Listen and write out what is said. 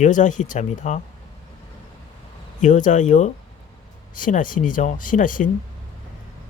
여자 희자입니다. 여자 여 신하신이죠. 신하신.